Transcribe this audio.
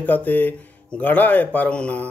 ᱞᱮᱠᱟᱛᱮ ᱜᱟᱰᱟ ᱮ ᱯᱟᱨᱚᱢ ᱮᱱᱟ᱾